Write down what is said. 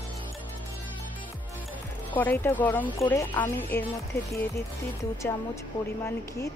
কড়াইটা গরম করে আমি এর মধ্যে দিয়ে দিচ্ছি 2 চামচ পরিমাণ ঘি।